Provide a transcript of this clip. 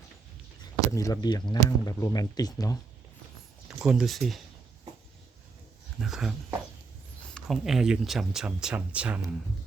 จะมีระเบียงนั่งแบบโรแมนติกเนาะ ทุกคนดูสิ นะครับ ห้องแอร์เย็นฉ่ำฉ่ำฉ่ำฉ่ำ